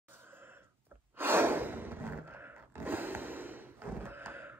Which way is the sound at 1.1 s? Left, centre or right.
Right.